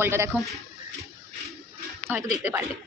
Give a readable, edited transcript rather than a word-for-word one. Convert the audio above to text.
বলটা দেখো, হয়তো দেখতে পারবে।